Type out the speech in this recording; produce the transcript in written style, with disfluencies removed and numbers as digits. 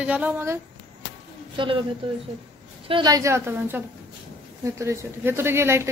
জ্বালাও আমাদের, চলো এবার ভেতরে চলো, চলো লাইট জ্বালাতে হবে না, চলো ভেতরে চলো, ভেতরে গিয়ে লাইটটা।